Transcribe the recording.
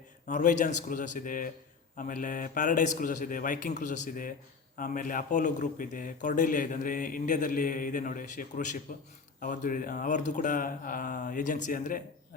ನಾರ್ವೇಜನ್ಸ್ ಕ್ರೂಸಸ್ ಇದೆ, ಆಮೇಲೆ ಪ್ಯಾರಡೈಸ್ ಕ್ರೂಸಸ್ ಇದೆ, ವೈಕಿಂಗ್ ಕ್ರೂಸಸ್ ಇದೆ, ಆಮೇಲೆ ಅಪೋಲೋ ಗ್ರೂಪ್ ಇದೆ, ಕಾರ್ಡೆಲಿಯಾ ಇದೆ. ಅಂದರೆ ಇಂಡಿಯಾದಲ್ಲಿ ಇದೆ ನೋಡಿ ಕ್ರೂಸ್ ಶಿಪ್, ಅವರದ್ದು ಕೂಡ ಏಜೆನ್ಸಿ ಅಂದರೆ.